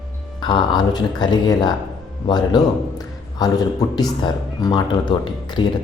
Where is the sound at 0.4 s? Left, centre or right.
Centre.